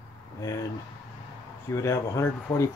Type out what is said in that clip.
And she would have 120.